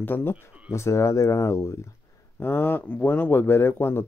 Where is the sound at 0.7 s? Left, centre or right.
Left.